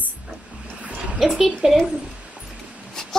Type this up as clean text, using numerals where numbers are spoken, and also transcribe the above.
Eu fiquei preso.